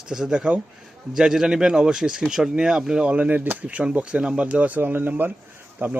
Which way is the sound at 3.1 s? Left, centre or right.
Right.